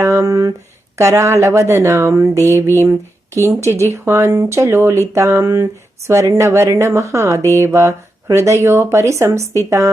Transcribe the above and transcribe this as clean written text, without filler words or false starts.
करालवदनां देवीं किञ्चिजिह्वाञ्चलोलितां स्वर्णवर्णमहादेव हृदयोपरि संस्थिताम्।